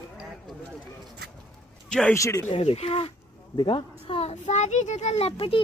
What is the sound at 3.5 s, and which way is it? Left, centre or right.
Speech, left.